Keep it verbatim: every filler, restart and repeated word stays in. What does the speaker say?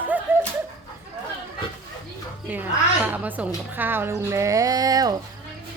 เนี่ยป้ามาส่งกับข้าวลุงแล้ว